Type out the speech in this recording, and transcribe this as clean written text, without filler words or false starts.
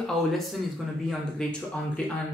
Our lesson is going to be on the grade on